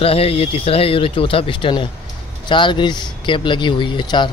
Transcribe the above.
है, ये तीसरा है और ये चौथा पिस्टन है। 4 ग्रीस कैप लगी हुई है, 4।